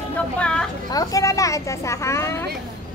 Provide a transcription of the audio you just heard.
Okay na lang, adya sa ha.